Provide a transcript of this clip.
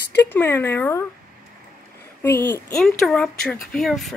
Stickman error. We interrupt your computer for